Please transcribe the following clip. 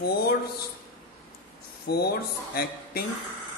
Force acting.